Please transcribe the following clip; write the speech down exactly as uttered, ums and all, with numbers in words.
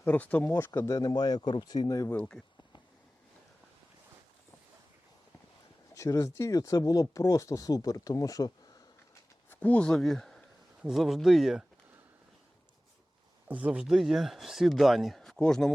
Розтаможка, де немає корупційної вилки. Через Дію це було б просто супер, тому що в кузові завжди є, завжди є всі дані в кожному.